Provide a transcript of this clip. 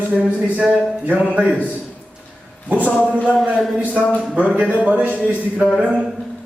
Kardeşlerimizin ise yanındayız. Bu saldırılarla Ermenistan bölgede barış ve istikrarın